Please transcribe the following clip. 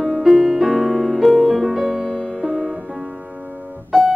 (no speech)